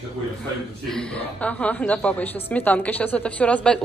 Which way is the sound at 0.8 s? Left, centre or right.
Centre.